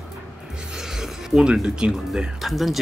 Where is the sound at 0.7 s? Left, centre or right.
Centre.